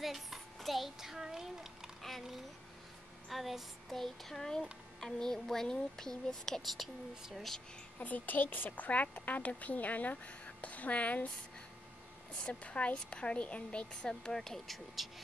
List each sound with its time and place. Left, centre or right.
0.0 s a child's voice: centre
2.0 s child singing: centre
5.0 s speech: centre
6.8 s child singing: centre
8.0 s a woman's voice: left
12.4 s a woman's voice: left; by 14.8 s centre
15.0 s child singing: centre